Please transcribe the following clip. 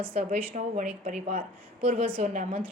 વૈષ્ણવ વણિક પરિવાર પૂર્વ ઝોનના મંત્રી.